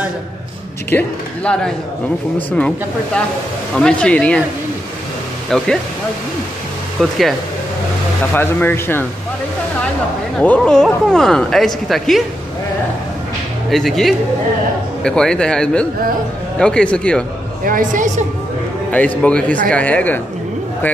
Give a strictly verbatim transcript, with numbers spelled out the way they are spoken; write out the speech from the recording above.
De quê? De laranja. Eu não fumo isso não. Quer apertar. Uma mentirinha. É o quê? Quanto que é? Já faz o merchan. quarenta reais apenas. Ô louco, mano. É esse que tá aqui? É. É esse aqui? É. É quarenta reais mesmo? É. É o que isso aqui, ó? É a essência. Aí esse bagulho aqui se carrega? Uhum.